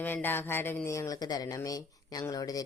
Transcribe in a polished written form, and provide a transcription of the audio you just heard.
വേണ്ട ആഹാരം ഇന്ന് ഞങ്ങൾക്ക് തരണമേ. ഞങ്ങളോട്.